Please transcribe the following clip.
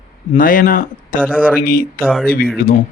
നയന തലകറങ്ങി താഴെ വീഴുന്നു.